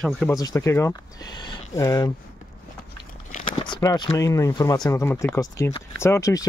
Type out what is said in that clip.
Chyba coś takiego. Sprawdźmy inne informacje na temat tej kostki. Co oczywiście.